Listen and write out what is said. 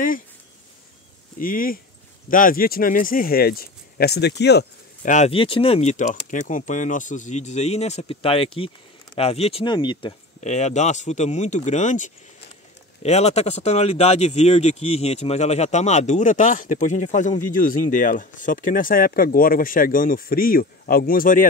E da Vietnamense Red. Essa daqui, ó, é a Vietnamita, ó. Quem acompanha nossos vídeos aí, né? Essa pitaia aqui é a Vietnamita. É, dá umas frutas muito grandes. Ela tá com essa tonalidade verde aqui, gente, mas ela já tá madura, tá? Depois a gente vai fazer um videozinho dela. Só porque nessa época agora vai chegando o frio, algumas variedades.